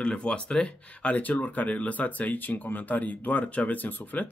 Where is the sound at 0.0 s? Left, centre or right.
Centre.